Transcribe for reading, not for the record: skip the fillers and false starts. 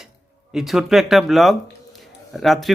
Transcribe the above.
এই ছোট্ট একটা ব্লগ রাত্রি।